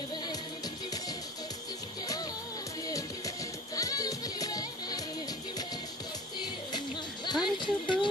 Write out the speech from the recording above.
Body too.